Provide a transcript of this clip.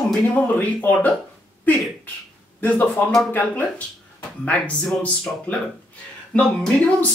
Minimum reorder period. This is the formula to calculate maximum stock level. Now minimum